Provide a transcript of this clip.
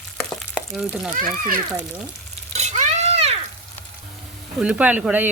వేగుతున్నాయి friends ఉల్లిపాయలు. ఉల్లిపాయలు కూడా.